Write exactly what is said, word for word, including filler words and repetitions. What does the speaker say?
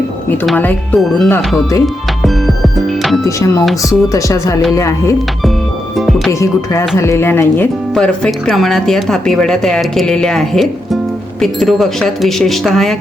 मी तुम्हाला एक तोडून दाखवते. अतिशय मऊसूत अशा झालेल्या आहेत, कुठेही गुठळ्या झालेल्या नाही आहेत. परफेक्ट प्रमाणात या थापीवड्या तयार केलेल्या आहेत. पितृपक्षात विशेषतः या.